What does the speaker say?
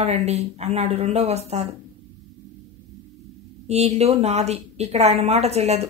రండి అన్నాడు రెండో వస్తాదు. ఈ ఇల్లు నాది, ఇక్కడ ఆయన మాట చెల్లదు.